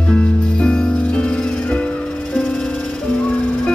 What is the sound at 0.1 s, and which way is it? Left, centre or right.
Music, centre.